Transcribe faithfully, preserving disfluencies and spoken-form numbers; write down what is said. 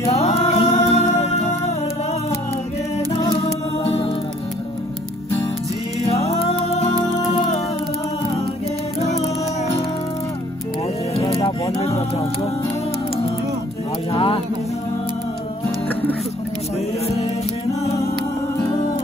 और बहुत लेट बचा उसको। और यहाँ।